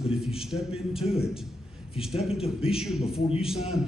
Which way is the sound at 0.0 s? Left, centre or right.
Centre.